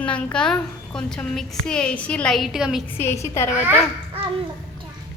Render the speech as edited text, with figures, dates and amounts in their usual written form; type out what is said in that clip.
కొంచెం మిక్సీ చేసి, లైట్గా మిక్సీ చేసి తర్వాత.